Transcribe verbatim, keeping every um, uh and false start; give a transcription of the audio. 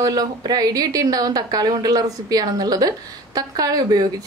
ഒരു ഐഡിയ കിട്ടിയിട്ടുണ്ടാവും തക്കാളി കൊണ്ടുള്ള റെസിപ്പിയാണെന്നുള്ളത്. തക്കാളി ഉപയോഗിച്ച്.